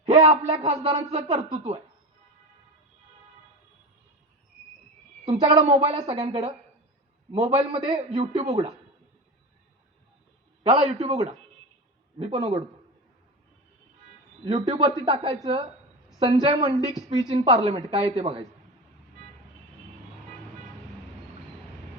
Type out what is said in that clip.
हे आपल्या खासदारांचं कर्तृत्व आहे. तुमच्याकडे मोबाईल आहे सगळ्यांकडं, मोबाईलमध्ये युट्यूब उघडा, काढा युट्यूब उघडा, मी पण उघडतो. युट्यूबवरती टाकायचं Sanjay Mandlik speech in parliament, काय ते बघायचं.